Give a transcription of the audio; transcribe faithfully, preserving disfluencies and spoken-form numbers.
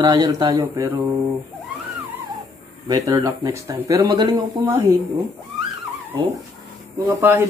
Trial tayo pero better luck next time. Pero magaling ako pumahid, oh. Oh, mga pahid.